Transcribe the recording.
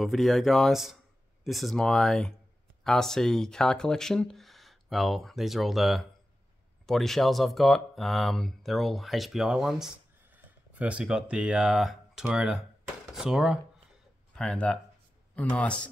Video guys, this is my RC car collection. Well, these are all the body shells I've got. They're all HPI ones. First we got the Toyota Soarer. Painted that nice